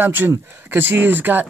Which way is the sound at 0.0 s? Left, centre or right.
Right.